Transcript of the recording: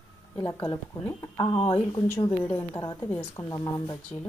ఇలా కలుపుకొని ఆ ఆయిల్ కొంచెం వేడైన తర్వాత వేసుకుందాం మనం బజ్జీలు.